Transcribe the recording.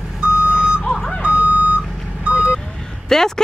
Oh, hi. This